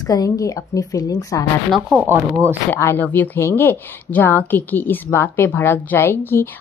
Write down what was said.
करेंगे अपनी फीलिंग्स आराधना को और वो उससे I love you कहेंगे, जहाँ किकी इस बात पे भड़क जाएगी।